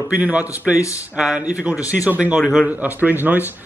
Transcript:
Opinion about this place, and if you're going to see something or you heard a strange noise.